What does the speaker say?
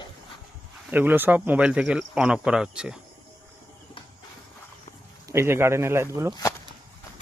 এগুলো সব মোবাইল থেকে অন অফ করা হচ্ছে। এই যে গার্ডেনের লাইটগুলো।